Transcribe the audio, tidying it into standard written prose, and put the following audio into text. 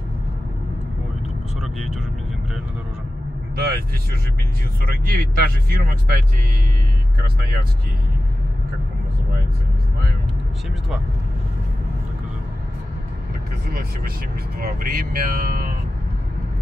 Ой, тут по 49 уже бензин, реально дороже. Да, здесь уже бензин 49. Та же фирма, кстати, Красноярский, как он называется, не знаю. 72. До Кызыла. До Кызыла всего 72. Время.